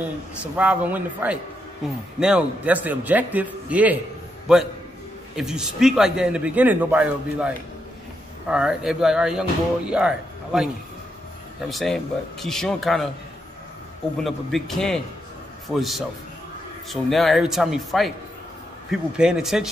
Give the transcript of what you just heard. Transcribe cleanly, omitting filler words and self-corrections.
Survive and win the fight. Now, that's the objective, yeah. But if you speak like that in the beginning, nobody will be like, all right. They'll be like, all right, young boy, you all right. I like it. You know what I'm saying? But Keyshawn kind of opened up a big can for himself. So now every time he fight, people paying attention.